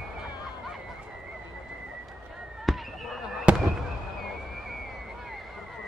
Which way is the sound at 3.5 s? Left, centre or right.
Centre.